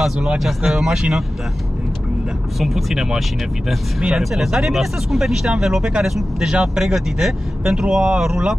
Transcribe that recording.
Gazul la această mașină. Da, da. Sunt puține mașini, evident. Bineînțeles, dar e bine să-ți cumperi niște anvelope care sunt deja pregătite pentru a rula.